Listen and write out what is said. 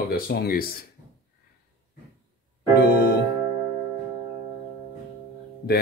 Of the song is Do.